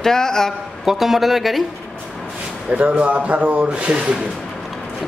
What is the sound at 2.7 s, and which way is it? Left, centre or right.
Speech, right.